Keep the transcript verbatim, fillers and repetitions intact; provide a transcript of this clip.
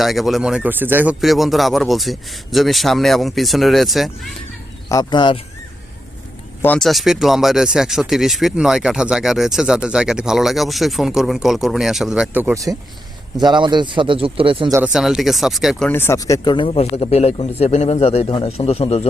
জায়গা বলে মনে করছি। যাই হোক প্রিয় বন্ধুরা, আবার বলছি, জমির সামনে এবং পিছনে রয়েছে আপনার পঞ্চাশ ফিট, লম্বায় রয়েছে একশো তিরিশ ফিট, নয় কাঠা জায়গা রয়েছে। যাদের জায়গাটি ভালো লাগে অবশ্যই ফোন করবেন, কল করবেন, এই আশা ব্যক্ত করছি। যারা আমাদের সাথে যুক্ত রয়েছেন, যারা চ্যানেলটিকে সাবস্ক্রাইব করেনি, সাবস্ক্রাইব করে নেবেন, পাশে থাকা বেল আইকনটি চেপে নেবেন, যাতে এই ধরনের সুন্দর সুন্দর।